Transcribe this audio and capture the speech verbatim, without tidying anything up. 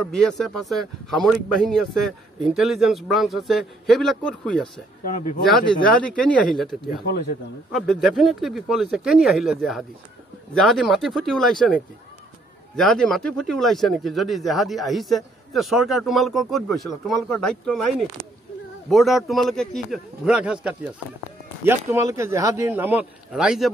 B S F আছে, সামৰিক বাহিনী আছে, ইণ্টেলিজেঞ্চ ব্ৰাঞ্চ আছে, সেইবিলাক ক'ত শুই আছে? জেহাদী জেহাদী কেনি আহিলে তেতিয়া? ডেফিনেটলি বিফল হৈছে। কেনি আহিলে জেহাদী? জেহাদী মাটি ফুটি ওলাইছে নেকি? জেহাদী মাটি ফুটি ওলাইছে নেকি? যদি জেহাদী আহিছে তে চৰকাৰ তোমালোকৰ ক'ত গৈছিলে? তোমালোকৰ দায়িত্ব নাই নেকি? বৰ্ডাৰত তোমালোকে কি ঘোঁৰা ঘাঁচ কাটি আছিলা? ইয়াত তোমালোকে জেহাদীৰ নামত ৰাইজে।